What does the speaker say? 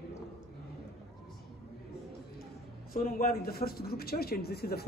So now we are in the first group church, and this is the